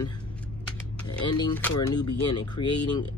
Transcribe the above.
An ending for a new beginning, creating